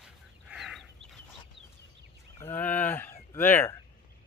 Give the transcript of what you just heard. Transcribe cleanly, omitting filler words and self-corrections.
There.